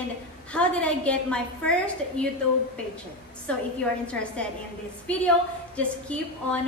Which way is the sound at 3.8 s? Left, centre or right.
Centre.